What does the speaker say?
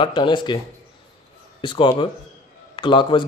नट है ना इसके, इसको आप क्लॉकवाइज।